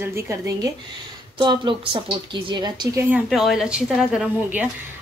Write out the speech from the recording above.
जल्दी कर देंगे, तो आप लोग सपोर्ट कीजिएगा, ठीक है। यहाँ पे ऑयल अच्छी तरह गर्म हो गया।